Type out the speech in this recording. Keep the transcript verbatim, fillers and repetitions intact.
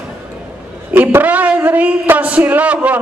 Οι πρόεδροι των συλλόγων.